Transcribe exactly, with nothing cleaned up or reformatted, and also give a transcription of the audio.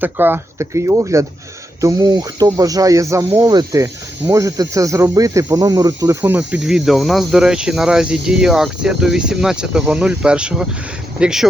Така, такий огляд. Тому, хто бажає замовити, можете це зробити по номеру телефону під відео. У нас, до речі, наразі діє акція до вісімнадцятого нуль першого. Якщо